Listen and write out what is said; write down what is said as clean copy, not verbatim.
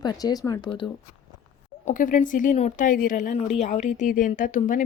Purchase ಮಾಡ್ಬೋದು. Okay friends, ಇಲ್ಲಿ ನೋಡ್ತಾ ಇದ್ದೀರಲ್ಲ, ನೋಡಿ ಯಾವ ರೀತಿ ಇದೆ ಅಂತ. ತುಂಬಾ.